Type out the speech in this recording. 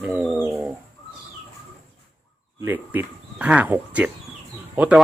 โอ้ เลขติด567โอ้แต่